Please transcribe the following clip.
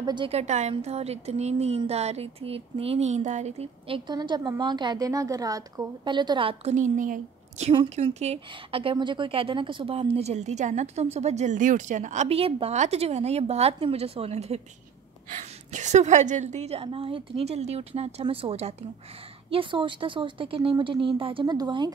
बजे का टाइम था और इतनी नींद आ रही थी, इतनी नींद आ रही थी। एक तो ना जब मम्मा कह देना अगर रात को, पहले तो रात को नींद नहीं आई, क्यों? क्योंकि अगर मुझे कोई कह देना कि सुबह हमने जल्दी जाना तो तुम सुबह जल्दी उठ जाना। अब ये बात जो है ना, ये बात नहीं मुझे सोने देती कि सुबह जल्दी जाना है, इतनी जल्दी उठना, अच्छा मैं सो जाती हूँ। ये सोचते सोचते कि नहीं मुझे नींद आ जाए, मैं दुआएं।